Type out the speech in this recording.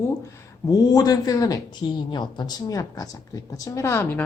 모든 필름 액틴이 어떤 치밀함까지 압도했다. 치밀함이란.